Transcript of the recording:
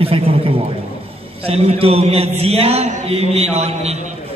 E fai quello che vuoi. Saluto mia zia e i miei nonni.